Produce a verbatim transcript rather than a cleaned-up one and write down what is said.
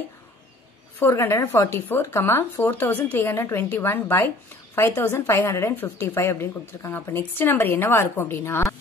four hundred and forty four comma four thousand three hundred twenty one by five thousand five hundred and fifty five அப்படின்னு கொடுத்துருக்காங்க. அப்போ next number என்னவா இருக்கும் அப்படின்னா.